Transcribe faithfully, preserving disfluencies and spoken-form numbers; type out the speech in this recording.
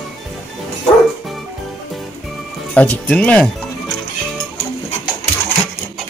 Acıktın mı?